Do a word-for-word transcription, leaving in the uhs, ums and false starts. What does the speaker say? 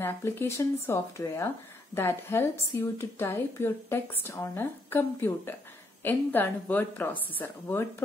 Application software that helps you to type your text on a computer. എന്താണ് word processor? Word.